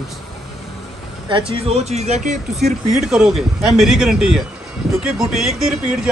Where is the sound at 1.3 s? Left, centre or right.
Centre.